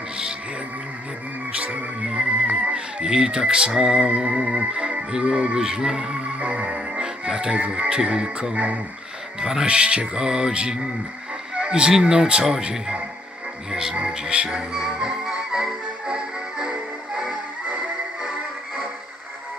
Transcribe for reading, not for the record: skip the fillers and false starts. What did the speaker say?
Z jego nie był w stanie i tak samo byłoby źle. Dlatego tylko 12 godzin i z inną co dzień nie znudzi się.